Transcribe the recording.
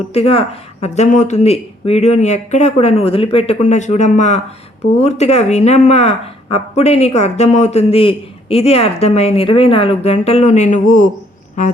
పూర్తిగా అర్థమవుతుంది. వీడియోని ఎక్కడా కూడా నువ్వు వదిలిపెట్టకుండా చూడమ్మా, పూర్తిగా వినమ్మా, అప్పుడే నీకు అర్థమవుతుంది. ఇది అర్థమైన 24 గంటల్లోనే నువ్వు ఆ